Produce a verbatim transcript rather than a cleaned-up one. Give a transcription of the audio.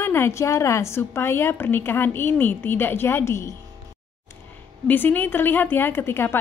Cara supaya pernikahan ini tidak jadi. Di sini terlihat ya ketika Pak